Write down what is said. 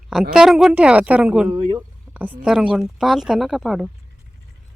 आणि तरंगून ठेवा, तरंगून. असं तरंगून पालतं नका पाडू.